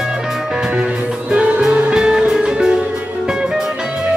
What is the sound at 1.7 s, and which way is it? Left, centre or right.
Music, centre.